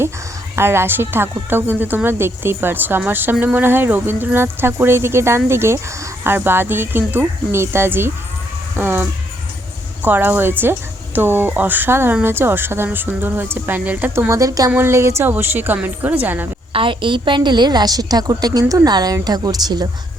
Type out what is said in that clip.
আর রাসের ঠাকুরটাও কিন্তু তোমরা দেখতেই পারছো। আমার সামনে মনে হয় রবীন্দ্রনাথ ঠাকুর এইদিকে ডান দিকে, আর বাঁ দিকে কিন্তু নেতাজি করা হয়েছে। তো অসাধারণ হয়েছে, অসাধারণ সুন্দর হয়েছে প্যান্ডেলটা। তোমাদের কেমন লেগেছে অবশ্যই কমেন্ট করে জানাবে। আর এই প্যান্ডেলের রাসের ঠাকুরটা কিন্তু নারায়ণ ঠাকুর ছিল।